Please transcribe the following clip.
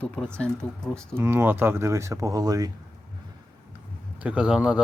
100% просто. Ну а так дивися по голові. Ти казав, треба.